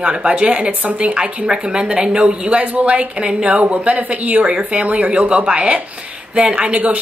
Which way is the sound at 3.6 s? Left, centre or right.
Right.